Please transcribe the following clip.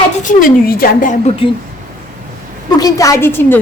Adetimle uyuyacağım ben bugün. Bugün de adetimle.